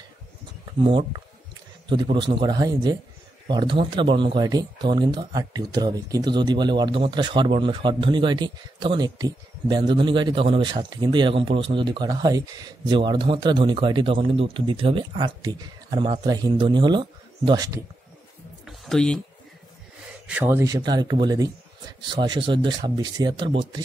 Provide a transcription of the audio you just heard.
মোট যদি প্রশ্ন করা হয় যে অর্ধমাত্রা বর্ণ কয়টি, তখন কিন্তু 8টি উত্তর হবে। কিন্তু যদি বলে অর্ধমাত্রা স্বরবর্ণ স্বরধ্বনি কয়টি, তখন একটি, ব্যঞ্জনধ্বনি কয়টি, তখন হবে 7টি। কিন্তু এরকম প্রশ্ন যদি করা হয় যে অর্ধমাত্রা ধ্বনি কয়টি, তখন কিন্তু উত্তর দিতে হবে 8টি, আর মাত্রাহীন ধ্বনি হলো 10টি। তো এই সহজ হিসেবটা আরেকটু বলে দিই, 614, 26, 76, 32।